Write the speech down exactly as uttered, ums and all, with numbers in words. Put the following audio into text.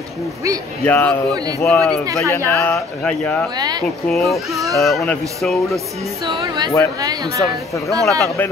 Oui, Il y a, euh, beaucoup, les on voit Disney, Vaiana, Raya, Ouais, Coco, Coco. Euh, on a vu Soul aussi. Soul, ouais, c'est vrai. Donc ça fait vraiment la part belle.